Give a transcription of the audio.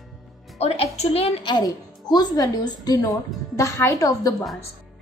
Or actually an array whose values denote the height of the bars.